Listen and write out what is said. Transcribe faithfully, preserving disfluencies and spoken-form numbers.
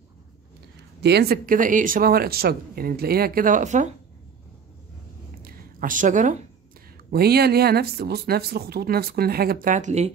دي insect كده إيه شبه ورقة الشجر، يعني تلاقيها كده واقفة على الشجرة، وهي ليها نفس، بص، نفس الخطوط، نفس كل حاجة بتاعت الايه.